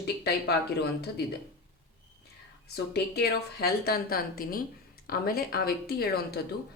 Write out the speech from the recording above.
Type ಆಗಿರುವಂಥದ್ದಿದೆ. So take care of health ಅಂತ ಅಂತೀನಿ. ಆಮೇಲೆ ಆ ವ್ಯಕ್ತಿ ಹೇಳುವಂಥದ್ದು.